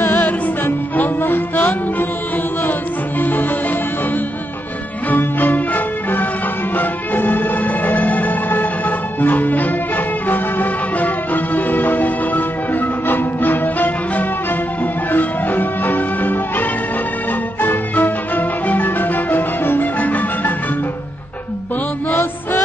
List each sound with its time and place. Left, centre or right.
0.0 s music: left
3.2 s music: left
5.1 s music: left
22.1 s music: left